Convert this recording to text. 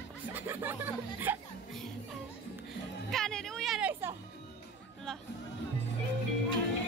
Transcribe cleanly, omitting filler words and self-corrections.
कहाँनिर? उ यहाँ रहेछ। ल।